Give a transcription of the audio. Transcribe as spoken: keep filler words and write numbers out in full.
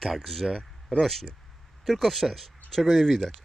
Także rośnie. Tylko wszerz, czego nie widać.